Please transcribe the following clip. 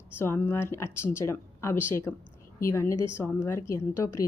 స్వామివారిని అర్చించడం, అభిషేకం ఇవన్నీ స్వామివారికి ఎంతో.